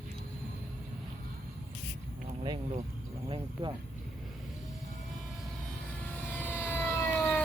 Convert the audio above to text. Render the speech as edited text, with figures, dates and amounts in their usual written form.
ลองเร่งดู ลองเร่งเครื่อง